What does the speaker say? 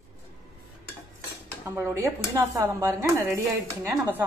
நம்மளுடைய புதினா சாதம் பாருங்க ரெடி ஆயிடுச்சுங்க. நம்ம.